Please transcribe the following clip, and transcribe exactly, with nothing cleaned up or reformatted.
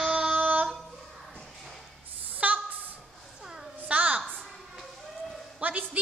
Socks. Socks. What is this?